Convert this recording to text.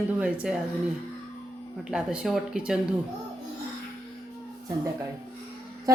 धुवायचं आहे अजूनही. म्हटलं आता शेवट किचन धुऊ संध्याकाळी.